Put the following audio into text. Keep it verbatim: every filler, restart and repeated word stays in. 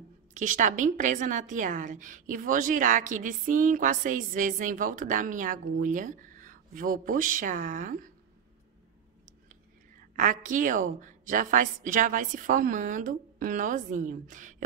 Que está bem presa na tiara. E vou girar aqui de cinco a seis vezes em volta da minha agulha. Vou puxar. Aqui, ó, já faz, já vai se formando um nozinho.